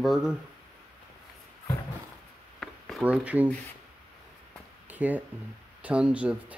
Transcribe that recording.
Inverter, broaching kit, and tons of